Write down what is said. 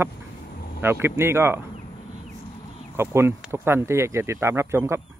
ครับ แล้วคลิปนี้ก็ ขอบคุณทุกท่านที่ให้เกียรติติดตามรับชมครับ